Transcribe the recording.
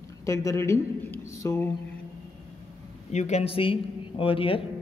Take the reading. So you can see over here.